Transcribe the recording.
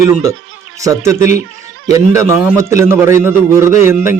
സത്യത്തിൽ എന്റെ നാമത്തിൽ എന്ന് പറയുന്നത് വെറുതെ എന്തെങ്കിലും.